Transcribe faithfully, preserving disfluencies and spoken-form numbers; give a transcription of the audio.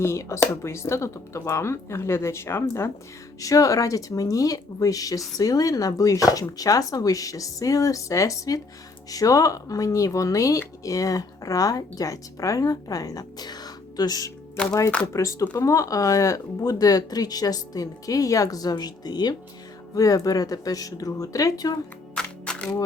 Особисто, ну, тобто вам, глядачам, да, що радять мені вищі сили найближчим часом, вищі сили, Всесвіт, що мені вони е, радять. Правильно? Правильно. Тож, давайте приступимо. Е, Буде три частинки, як завжди. Ви берете першу, другу, третю.